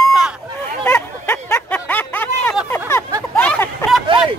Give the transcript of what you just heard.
Hey.